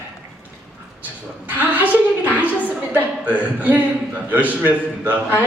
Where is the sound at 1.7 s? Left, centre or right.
Right.